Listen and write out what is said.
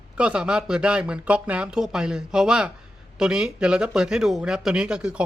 ก็สามารถเปิดได้เหมือนก๊อกน้ำทั่วไปเลย เพราะว่าตัวนี้เดี๋ยวเราจะเปิดให้ดูนะครับ ตัวนี้ก็คือของ